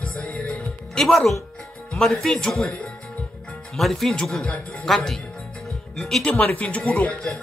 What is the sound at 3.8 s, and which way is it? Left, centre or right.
Speech, centre.